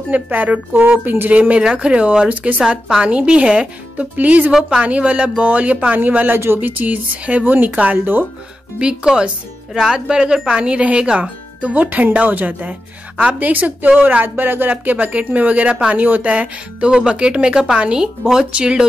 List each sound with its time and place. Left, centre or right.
0.1 s speech: right
6.8 s speech: right
8.7 s speech: centre